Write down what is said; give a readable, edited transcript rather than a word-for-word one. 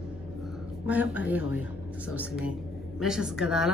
Maya, aye hooyo, saas u sameeyey meeshaas gadaala.